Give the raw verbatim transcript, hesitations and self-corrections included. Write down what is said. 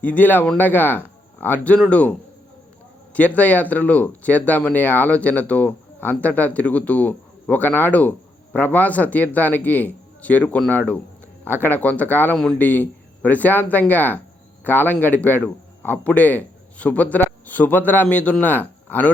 ఇదిలా ఉండగా అర్జునుడు తీర్థయాత్రలు చేద్దామనే ఆలోచనతో అంతటా తిరుగుతూ ఒకనాడు ప్రభాస తీర్థానికి చేరుకున్నాడు. అక్కడ కొంతకాలం ఉండి ప్రశాంతంగా కాలం గడిపాడు. అప్పుడే సుభద్ర సుభద్ర మీదున్న అను.